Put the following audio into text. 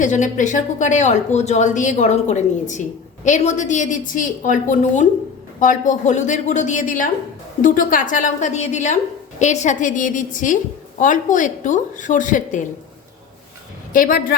সেজন্য প্রেশার কুকারে অল্প জল দিয়ে গরম করে নিয়েছি। এর মধ্যে দিয়ে দিচ্ছি অল্প নুন, অল্প হলুদের গুঁড়ো দিয়ে দিলাম, দুটো কাঁচা লঙ্কা দিয়ে দিলাম। এর সাথে দিয়ে দিচ্ছি অল্প একটু সর্ষের তেল। এবার।